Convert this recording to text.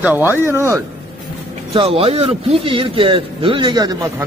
자, 와이어를 굳이 이렇게 늘 얘기하지만.